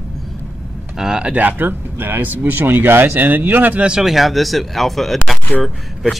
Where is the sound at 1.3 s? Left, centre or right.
Right.